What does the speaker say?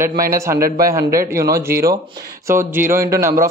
Minus 100 by 100, you know 0. So 0 into number of